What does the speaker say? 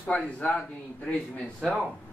Contextualizado em três dimensões.